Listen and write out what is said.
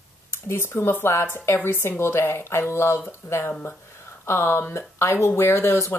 These Puma flats every single day. I love them. I will wear those when